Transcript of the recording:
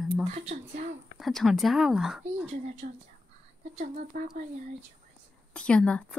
吗？它涨价了。它涨价了。它一直在涨价，它涨到8块钱还是9块钱？天呐，这。